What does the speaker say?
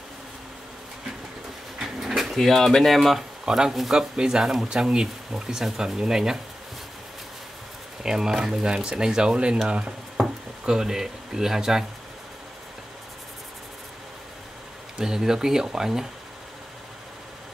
Thì bên em có đang cung cấp với giá là 100.000 một cái sản phẩm như này nhé. Em bây giờ em sẽ đánh dấu lên cơ để gửi hàng cho anh. Đây là cái dấu ký hiệu của anh nhé.